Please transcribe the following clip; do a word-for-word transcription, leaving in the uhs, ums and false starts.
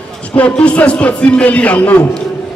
Siko biso esi totimbeli yango.